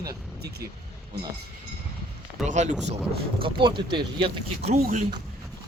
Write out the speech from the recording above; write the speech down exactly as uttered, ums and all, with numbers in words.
Тільки у нас. Дорога люксова. Капоти теж є такі круглі.